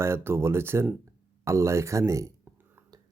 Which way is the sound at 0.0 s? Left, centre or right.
Centre.